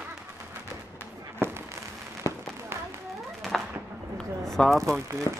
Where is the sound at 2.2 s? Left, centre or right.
Left.